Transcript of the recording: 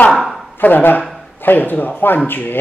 他怎么办？他有这个幻觉。